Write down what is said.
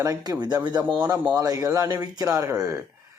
எனக்கு விதவிதமான மாலைகள் அணிவிக்கிறார்கள்.